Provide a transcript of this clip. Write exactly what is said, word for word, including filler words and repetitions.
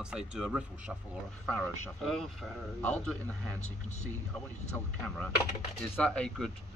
They do a riffle shuffle or a faro shuffle. Oh, faro. I'll do it in the hand so you can see. I want you to tell the camera, is that a good